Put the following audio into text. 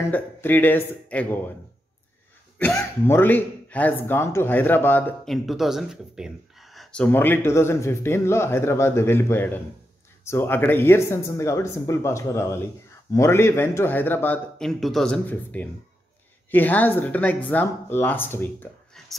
3 days ago అని. Murali has gone to Hyderabad in 2015. So Murali 2015లో Hyderabad వెళ్ళిపోయాడని. So అక్కడ year sense ఉంది కాబట్టి simple పాస్ట్లో రావాలి. Murali went to Hyderabad in 2015. He has written exam last week. So